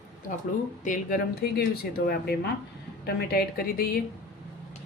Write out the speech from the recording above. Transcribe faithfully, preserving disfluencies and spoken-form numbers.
તો આપણું તેલ ગરમ થઈ ગયું છે, તો હવે આપણે એમાં ટમેટા એડ કરી દઈએ.